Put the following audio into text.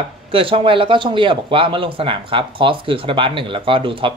เกิดช่อง van แล้วก็ช่อง rear บอกว่าเมื่อลงสนามครับ cost คือ counter blast 1แล้วก็ดู top